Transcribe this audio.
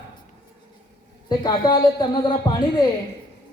ते काका आले, त्यांना जरा पाणी दे.